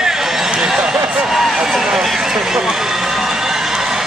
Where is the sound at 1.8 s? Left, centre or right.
Centre.